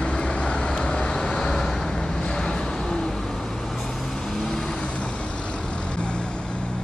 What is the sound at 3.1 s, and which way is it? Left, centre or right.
Vehicle, centre.